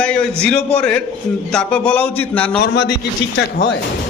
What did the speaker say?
ভাই ওই জিরো পরের তারপর বলা উচিত না, নর্মাদি কি ঠিকঠাক হয়?